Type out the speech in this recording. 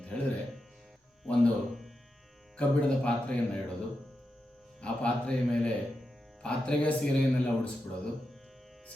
ಹೇಳಿದ್ರೆ, ಒಂದು ಕಬ್ಬಿಣದ ಪಾತ್ರೆಯನ್ನು ಇಡೋದು, ಆ ಪಾತ್ರೆಯ ಮೇಲೆ ಪಾತ್ರೆಗೆ ಸೀರೆಯನ್ನೆಲ್ಲ ಉಡಿಸ್ಬಿಡೋದು.